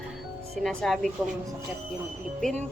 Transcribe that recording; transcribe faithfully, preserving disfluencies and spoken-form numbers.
Sinasabi kong masakit yung ipin.